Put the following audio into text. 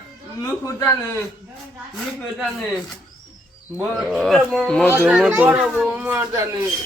নুপুর জানে, নিপে জানে। মধু, মধু। বড় বৌমা জানে।